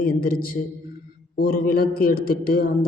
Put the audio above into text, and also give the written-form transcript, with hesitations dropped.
எந்திரிச்சு ஒரு விளக்கு எடுத்துட்டு அந்த.